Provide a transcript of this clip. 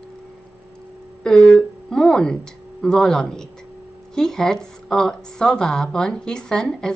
Ő mond valamit. Hihetsz a szavában, hiszen ez